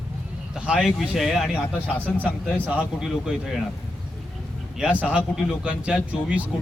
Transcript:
तर हा एक विषय आहे. आणि आता शासन सांगतंय 6 कोटी लोक इथं येणार. या 6 कोटी लोकांच्या 24 कोटी.